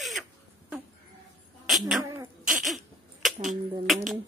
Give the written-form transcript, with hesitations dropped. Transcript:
Tam dele re.